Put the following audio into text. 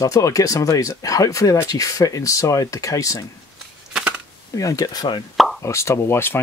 So I thought I'd get some of these. Hopefully they'll actually fit inside the casing. Let me go and get the phone. I'll Stubblewise phone.